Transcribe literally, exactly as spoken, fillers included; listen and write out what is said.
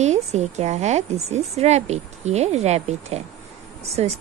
ये क्या है? This is rabbit. ये रैबिट है। सो,